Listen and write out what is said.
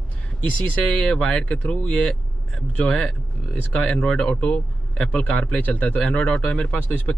इसी से ये वायर के थ्रू ये जो है इसका Android auto Apple CarPlay चलता है। तो एंड्रॉयड ऑटो है मेरे पास, तो इस पर।